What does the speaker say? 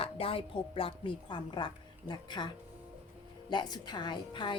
ได้พบรักมีความรักนะคะ และสุดท้ายไพ่